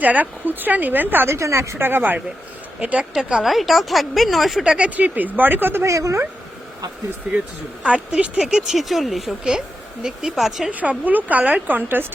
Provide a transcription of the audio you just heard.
যারা খুচরা নেবেন তাদের জন্য 100 টাকা বাড়বে। এটা একটা কালার, এটাও থাকবে 900 টাকায় 3 পিস। বডি কত ভাই এগুলোর? 38 থেকে 46। 38 থেকে 46। ওকে, দেখতেই পাচ্ছেন সবগুলো কালার কন্ট্রাস্ট।